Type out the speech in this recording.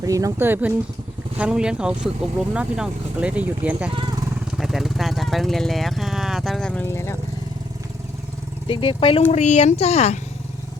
พอดีน้องเต้ยเพิ่นทางโรงเรียนเขาฝึกอบรมเนาะพี่น้องเขาก็เลยได้หยุดเรียนจ้ะ ไปแต่ลูกตาจะไปโรงเรียนแล้วค่ะตาลูกตาไปโรงเรียนแล้ว เด็กๆไปโรงเรียนจ้ะ